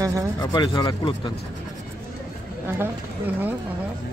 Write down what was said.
Aga palju sa oled kulutanud?